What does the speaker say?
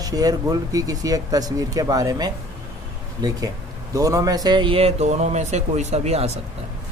शेरगुल की किसी एक तस्वीर के बारे में लिखें। दोनों में से, ये दोनों में से कोई सा भी आ सकता है।